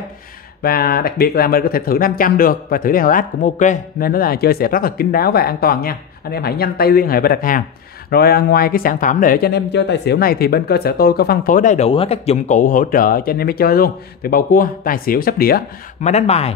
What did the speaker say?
Và đặc biệt là mình có thể thử 500 được và thử đèn led cũng ok, nên nó là chơi sẽ rất là kín đáo và an toàn nha. Anh em hãy nhanh tay liên hệ và đặt hàng. Rồi ngoài cái sản phẩm để cho anh em chơi tài xỉu này thì bên cơ sở tôi có phân phối đầy đủ hết các dụng cụ hỗ trợ cho anh em chơi luôn, từ bầu cua, tài xỉu, sóc đĩa, máy đánh bài.